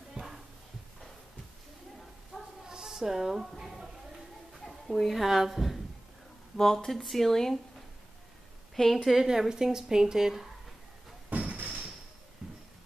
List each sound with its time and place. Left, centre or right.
0.1 s a sound: centre
2.3 s a sound: centre
4.6 s a woman's voice: centre
6.5 s speech: centre
8.7 s speech: centre
11.2 s slam: right
12.4 s music: centre